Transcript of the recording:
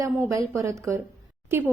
Mobile परत कर. ती.